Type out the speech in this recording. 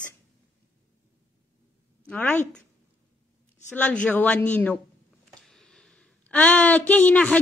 Alright. S l'algérois-nni-inu. Kahina.